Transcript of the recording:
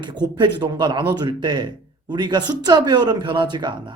곱해주던가 나눠줄 때 우리가 숫자 배열은 변하지가 않아.